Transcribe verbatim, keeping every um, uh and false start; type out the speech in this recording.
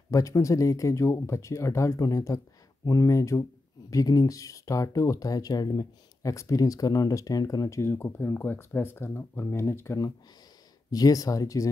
बचपन से लेके जो बच्चे अडल्ट होने तक, उनमें जो बिगनिंग स्टार्ट होता है चाइल्ड में, एक्सपीरियंस करना, अंडरस्टैंड करना चीज़ों को, फिर उनको एक्सप्रेस करना और मैनेज करना, ये सारी चीज़ें।